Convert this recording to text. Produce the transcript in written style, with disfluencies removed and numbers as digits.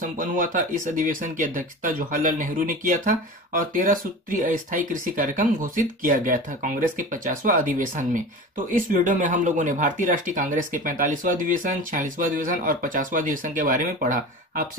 संपन्न हुआ था। इस अधिवेशन की अध्यक्षता जवाहरलाल नेहरू ने किया था और 13 सूत्री अस्थायी कृषि कार्यक्रम घोषित किया गया था कांग्रेस के 50वां अधिवेशन में। तो इस वीडियो में हम लोगों ने भारतीय राष्ट्रीय कांग्रेस के 45वां अधिवेशन, 46वां अधिवेशन और 50वां अधिवेशन के बारे में पढ़ा। आपसे।